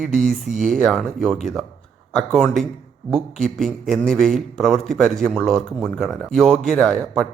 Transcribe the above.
PGDCA ആണ് യോഗ്യത. Accounting, book keeping എന്നിവയിൽ പ്രവൃത്തി പരിചയമുള്ളവർക്ക് മുൻഗണന. യോഗ്യരായ.